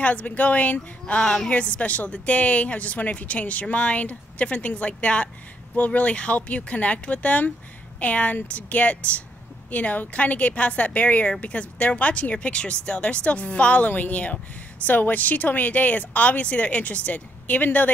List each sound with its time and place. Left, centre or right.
0.0 s speech: left